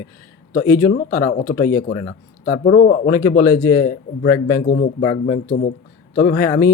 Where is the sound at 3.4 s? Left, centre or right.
Centre.